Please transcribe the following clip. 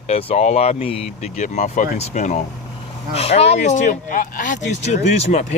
That's all I need to get my fucking spin on. I have to use two booze for my